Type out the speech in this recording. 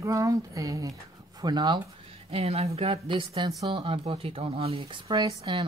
Ground for now, and I've got this stencil. I bought it on AliExpress, and